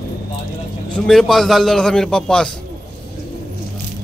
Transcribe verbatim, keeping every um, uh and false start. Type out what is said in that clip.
मेरे पास डाल रहा था, मेरे पास पास।